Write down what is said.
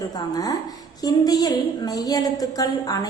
இருக்காங்க. ஹிந்தியில் மெய்யெழுத்துக்கள்.